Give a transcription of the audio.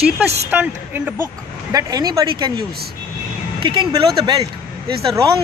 Cheapest stunt in the book that anybody can use. Kicking below the belt is the wrong.